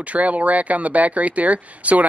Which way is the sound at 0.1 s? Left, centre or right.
Right.